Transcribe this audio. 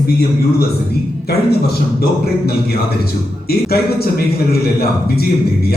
BM university കഴിഞ്ഞ വർഷം doctorate നൽകി ആദരിച്ചു. കൈവച്ച മേഖലകളിലെല്ലാം വിജയം നേടിയ.